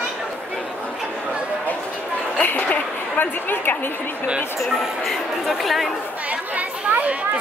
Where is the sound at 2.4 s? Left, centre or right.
Left.